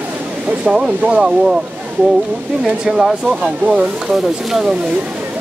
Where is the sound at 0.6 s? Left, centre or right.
Centre.